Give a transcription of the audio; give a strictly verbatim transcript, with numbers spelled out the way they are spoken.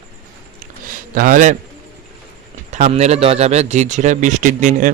তাহলে থাম্বনেলে দেওয়া যাবে ঝিরঝিরে বৃষ্টির দিনে।